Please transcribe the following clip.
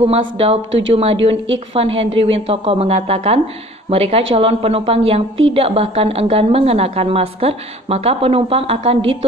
Humas Daop 7 Madiun Ikvan Hendri Wintoko mengatakan, mereka calon penumpang yang tidak bahkan enggan mengenakan masker, maka penumpang akan